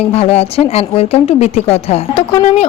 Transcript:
ভালো আছেন and welcome to Bithi Kotha. তখন আমি